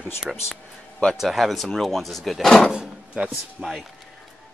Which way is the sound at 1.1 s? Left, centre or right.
Centre.